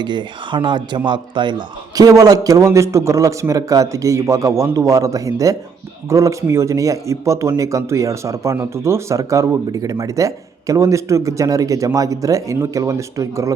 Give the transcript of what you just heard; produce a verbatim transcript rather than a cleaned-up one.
ಹಣ ಜಮಾ ಆಗ್ತಾ ಇಲ್ಲ. ಕೇವಲ ಕೆಲವೊಂದಿಷ್ಟು ಗೃಹಲಕ್ಷ್ಮಿಯರ ಖಾತೆಗೆ ಇವಾಗ ಒಂದು ವಾರದ ಹಿಂದೆ ಗೃಹಲಕ್ಷ್ಮಿ ಯೋಜನೆಯ ಇಪ್ಪತ್ತೊಂದನೇ ಕಂತು ಎರಡು ಸಾವಿರ ರೂಪಾಯಿ ಅನ್ನುವಂಥದ್ದು ಸರ್ಕಾರವು ಬಿಡುಗಡೆ ಮಾಡಿದೆ. ಕೆಲವೊಂದಿಷ್ಟು ಜನರಿಗೆ ಜಮಾ ಆಗಿದ್ದರೆ, ಇನ್ನು ಕೆಲವೊಂದಿಷ್ಟು ಗೃಹ.